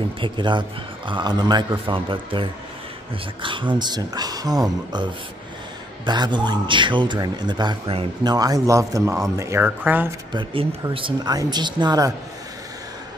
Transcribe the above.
Can pick it up on the microphone, but there's a constant hum of babbling children in the background. Now, I love them on the aircraft, but in person, I'm just not a